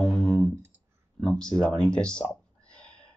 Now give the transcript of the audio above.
Não precisava nem ter salvo.